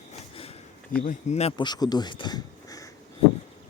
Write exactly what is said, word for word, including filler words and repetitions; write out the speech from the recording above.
І ви не пошкодуєте.